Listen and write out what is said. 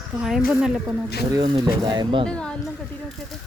തായമ്പൊന്നല്ല ഇപ്പൊ നോക്കാം. മുറിയൊന്നുമില്ല, തായമ്പാന്ന്. കാലിലും കെട്ടി നോക്കിയത്.